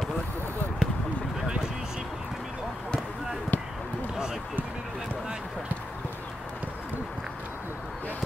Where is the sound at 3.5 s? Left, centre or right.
Left.